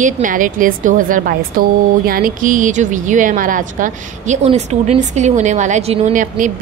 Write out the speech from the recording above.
Merit list 2022। तो यानी कि ये जो वीडियो है हमारा आज का, ये उन स्टूडेंट्स के लिए होने वाला है जिन्होंने अपने।